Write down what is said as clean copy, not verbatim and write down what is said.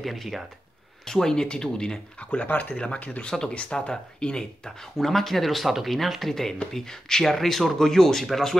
Pianificate. Sua inettitudine a quella parte della macchina dello Stato che è stata inetta, una macchina dello Stato che in altri tempi ci ha reso orgogliosi per la sua